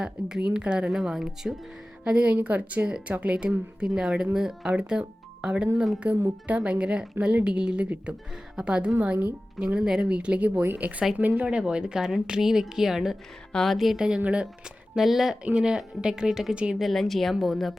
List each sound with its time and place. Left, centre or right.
0.0 s a woman's voice: centre
13.5 s speech: centre
13.7 s a woman's voice: centre
14.9 s a woman's voice: centre
16.8 s speech: centre